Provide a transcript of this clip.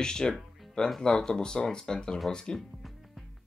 Pętlę autobusową Cmentarz Wolski?